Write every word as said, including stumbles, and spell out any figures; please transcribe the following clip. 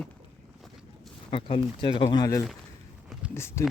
हा खालच्या गावाहून आलेला दिसतोय.